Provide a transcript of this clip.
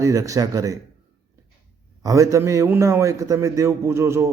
રક્ષા કરે. હવે તમે એવું ના હોય કે તમે દેવ પૂજો છો.